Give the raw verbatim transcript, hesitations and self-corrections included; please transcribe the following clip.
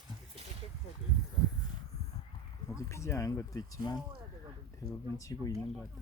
아직 피지 않은 것도 있지만 대부분 지고 있는 것 같아요.